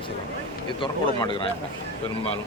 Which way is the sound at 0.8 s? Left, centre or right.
Centre.